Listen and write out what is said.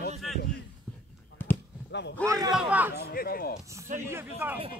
Kurwa mać! Brawo. Zajebie zaraz to!